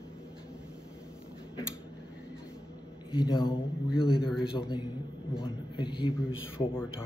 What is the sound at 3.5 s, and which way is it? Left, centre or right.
A man's voice, centre.